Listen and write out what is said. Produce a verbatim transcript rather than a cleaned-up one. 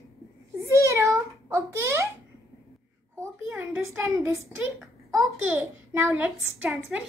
zero. Okay? Hope you understand this trick. Okay, now let's transfer.